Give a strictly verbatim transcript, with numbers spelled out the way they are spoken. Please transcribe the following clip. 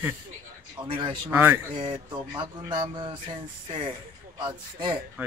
お願いします。はい。えっとマグナム先生はですね、はい。